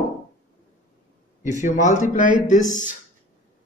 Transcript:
If you multiply this